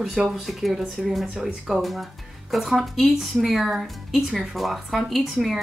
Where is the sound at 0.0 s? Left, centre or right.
Centre.